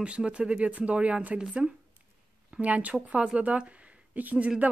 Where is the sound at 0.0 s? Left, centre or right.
Right.